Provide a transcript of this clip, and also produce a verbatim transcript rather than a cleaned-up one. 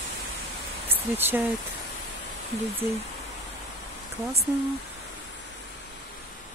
Встречает людей. Классно.